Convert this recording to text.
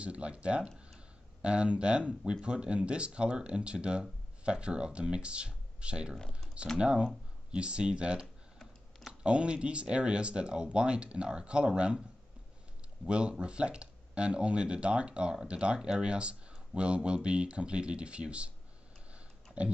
It like that, and then we put in this color into the factor of the mix shader. So now you see that only these areas that are white in our color ramp will reflect, and only the dark areas will be completely diffuse. And